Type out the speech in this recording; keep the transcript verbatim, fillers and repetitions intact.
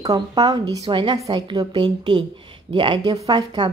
Compound this one lah, cyclopentane. Dia ada five carbon.